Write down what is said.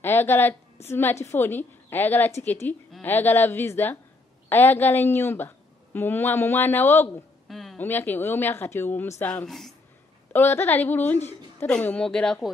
Ayagala smartphone, ayagala tiketi, ayagala visa, ayagala ennyumba mu mwana woogu mu myaka kati 7. Olowooza taata ali bulungi? Taata omwe mwogerako.